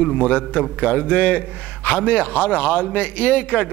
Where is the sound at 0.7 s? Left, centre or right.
Left.